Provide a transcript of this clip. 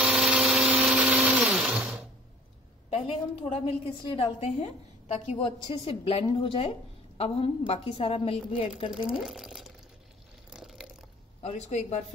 पहले हम थोड़ा मिल्क इसलिए डालते हैं ताकि वो अच्छे से ब्लेंड हो जाए। अब हम बाकी सारा मिल्क भी ऐड कर देंगे और इसको एक बार।